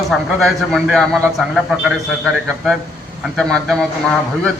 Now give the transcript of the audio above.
संप्रदायाचे मंडळी आम्हाला चांगल्या प्रकारे सहकार्य करतायत आणि त्या माध्यमातून हा भव्य.